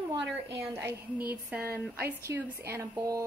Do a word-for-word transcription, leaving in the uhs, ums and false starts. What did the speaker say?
Water, and I need some ice cubes and a bowl.